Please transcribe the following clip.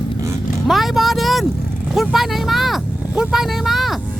ไม้บอดิน คุณไปไหนมา คุณไปไหนมา